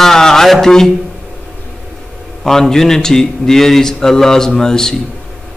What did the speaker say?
On unity there is Allah's mercy.